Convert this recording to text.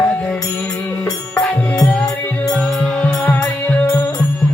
ஆரிரோ, ஆரிரோ.